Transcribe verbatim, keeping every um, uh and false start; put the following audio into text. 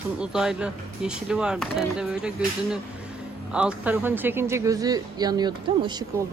Uzaylı yeşili vardı sende, böyle gözünü alt tarafını çekince gözü yanıyordu, değil mi? Işık oluyor.